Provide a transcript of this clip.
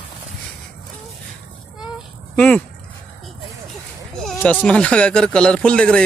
चश्मा लगाकर कलरफुल दिख रही।